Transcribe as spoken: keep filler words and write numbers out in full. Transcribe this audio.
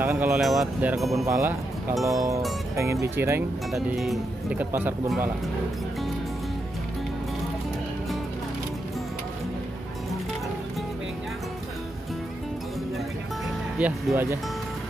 Kan kalau lewat daerah Kebon Pala, kalau pengen beli cireng ada di dekat pasar Kebon Pala. Ya, dua aja.